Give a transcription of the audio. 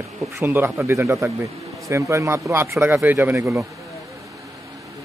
খুব সুন্দর হাতার ডিজাইনটা থাকবে। সেম প্রাইস মাত্র 800 টাকা পেয়ে যাবেন এগুলো।